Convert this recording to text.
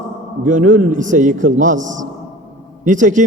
Gönül ise yıkılmaz. Nitekim